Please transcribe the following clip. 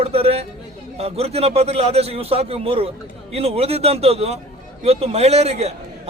ಕೊಡ್ತಾರೆ, ಗುರುತಿನ ಪತ್ರ ಆದೇಶ, ಇವು ಸಾಕು, ಇವು ಮೂರು. ಇನ್ನು ಉಳಿದಿದ್ದಂಥದ್ದು ಇವತ್ತು ಮಹಿಳೆಯರಿಗೆ.